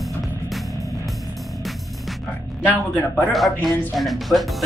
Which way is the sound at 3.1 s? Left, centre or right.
Centre.